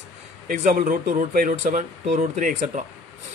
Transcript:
Example root 2, root 5, root 7, 2 root 3, etcetera.